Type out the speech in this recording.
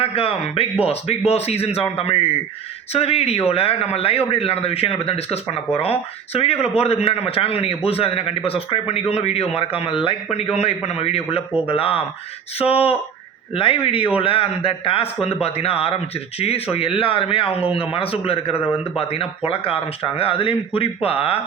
வணக்கம். Bigg Boss season 7 Tamil. So இந்த வீடியோவில் நம்ம லைவ் அப்டேட் நடந்த விஷயங்களை பற்றி தான் டிஸ்கஸ் பண்ண போகிறோம். ஸோ வீடியோக்குள்ளே போகிறதுக்கு முன்னாடி நம்ம சேனல் நீங்கள் புதுசாக இருந்தீங்கன்னா கண்டிப்பாக சப்ஸ்கிரைப் பண்ணிக்கோங்க, வீடியோ மறக்காமல் லைக் பண்ணிக்கோங்க. இப்போ நம்ம வீடியோக்குள்ளே போகலாம். ஸோ லைவ் வீடியோவில் அந்த டாஸ்க் வந்து பார்த்தீங்கன்னா ஆரம்பிச்சிருச்சு. ஸோ எல்லாருமே அவங்கவுங்க மனசுக்குள்ளே இருக்கிறத வந்து பார்த்தீங்கன்னா புழக்க ஆரம்பிச்சிட்டாங்க. அதுலேயும் குறிப்பாக